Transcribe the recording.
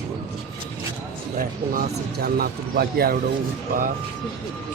এখন আছি জান্নাতুল বাকি আর ওটা উঠবা।